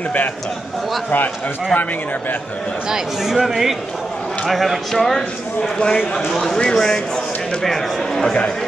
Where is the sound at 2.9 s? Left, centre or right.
Centre.